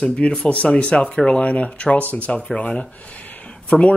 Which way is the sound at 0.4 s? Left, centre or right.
Left.